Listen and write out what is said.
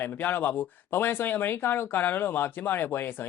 လည်းမပြတော့ပါဘူး။ပုံမှန်ဆိုရင်အမေရိကတို့ကာတာတို့မှာကျင်းပတဲ့ပွဲတွေဆို